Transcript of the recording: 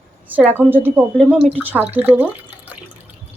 সেরকম যদি প্রবলেম হয় আমি একটু ছাতু দেবো।